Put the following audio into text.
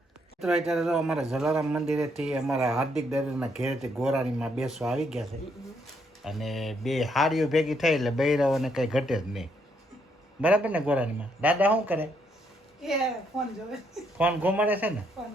મિત્રો, અત્યારે તો અમારા જલારામ મંદિરેથી અમારા હાર્દિક દાદાના ઘેરેથી ગોરાણીમાં બેસવા આવી ગયા છે અને બે હાડીઓ ભેગી થઈ એટલે બૈરાઓને કંઈ ઘટે જ નહીં, બરાબર ને ગોરાણીમાં? દાદા શું કરે? એ ફોન જોવે. ફોન ગોમાડે છે ને? ફોન.